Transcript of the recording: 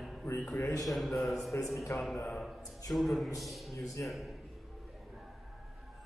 Recreation, the space become a children's museum.